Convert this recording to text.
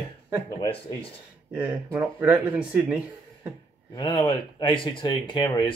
The west, east. Yeah, we don't live in Sydney. If you don't know what ACT and Canberra is,